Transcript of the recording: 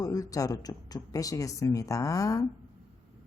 일자로 쭉쭉 빼시겠습니다.